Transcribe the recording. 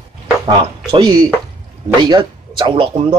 啊，所以你而家就落咁多。